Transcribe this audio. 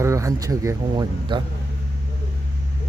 다른 한 척의 홍원입니다.